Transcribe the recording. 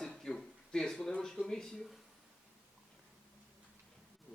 Наслідків тиску на виборчу комісію.